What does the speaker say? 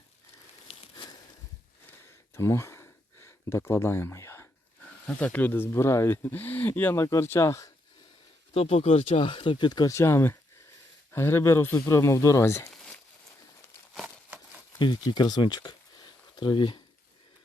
Тому докладаємо його. А так люди збирають. Я на корчах. Хто по корчах, хто під корчами. А гриби ростуть прямо в дорозі. І який красунчик в траві.